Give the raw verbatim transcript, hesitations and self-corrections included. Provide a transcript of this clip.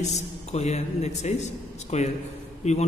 Square, இந்த xi square. We want.